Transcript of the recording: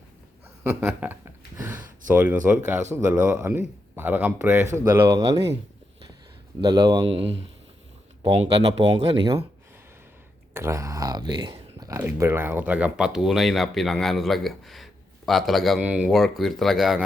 Sorry na sorry, kaso dalawa, ano eh, para kang preso, dalawang ano eh. Dalawang pongka na pongka ni, oh. Grabe. Nakalibre lang ako talagang patunay na pinangano talaga, talagang workwear talaga ang.